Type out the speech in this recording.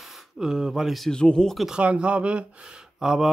weil ich sie so hochgetragen habe. Aber